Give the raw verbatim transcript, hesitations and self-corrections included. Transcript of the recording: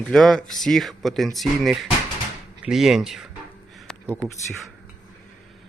Для всіх потенційних клієнтів, покупців.